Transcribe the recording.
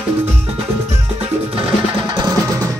(no speech)